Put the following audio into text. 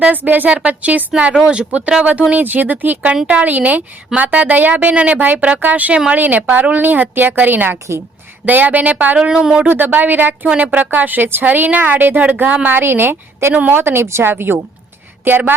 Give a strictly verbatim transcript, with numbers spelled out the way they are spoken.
દસ બે હજાર પચીસના રોજ પુત્રવધુની જીદથી કંટાળીને માતા દયાબેન અને ભાઈ પ્રકાશે મળીને પારુલની હત્યા કરી નાખી. દયાબેને પારુલનું મોઢું દબાવી રાખ્યું અને પ્રકાશે છરીના આડેધડ ઘા મારીને તેનું મોત નિપજાવ્યું. ત્યારબાદ.